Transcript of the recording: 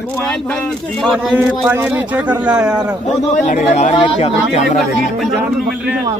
पाजी नीचे कर ला यार। अरे यार, ये क्या कैमरा देखना। पंजाब में मिल रहे हैं।